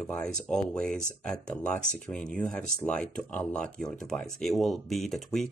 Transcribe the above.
Device always at the lock screen, you have slide to unlock your device. It will be the tweak.